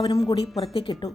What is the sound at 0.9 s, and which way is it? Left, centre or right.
Speech, left.